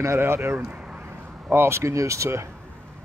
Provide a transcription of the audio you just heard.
That out there and asking you to.